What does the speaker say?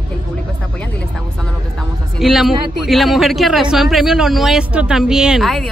Que el público está apoyando y le está gustando lo que estamos haciendo. Y la mujer que arrasó en Premio Lo Nuestro también. Ay, Dios.